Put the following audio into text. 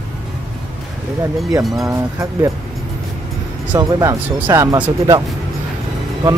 Đấy là những điểm khác biệt so với bảng số sàn và số tự động. Con.